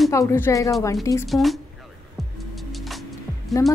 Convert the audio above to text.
Powder जाएगा 1 teaspoon, नमक।